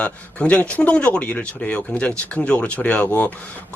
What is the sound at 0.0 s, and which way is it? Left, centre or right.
Speech, left.